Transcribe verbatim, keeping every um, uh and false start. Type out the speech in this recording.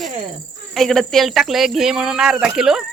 इकडं तेल टाकलंय घे म्हणून अर्धा किलो.